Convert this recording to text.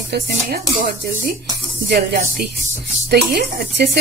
तो सेवइयाँ बहुत जल्दी जल जाती है। तो ये अच्छे से।